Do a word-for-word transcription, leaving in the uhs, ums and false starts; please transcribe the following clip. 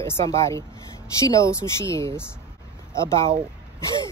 Somebody, she knows who she is, about.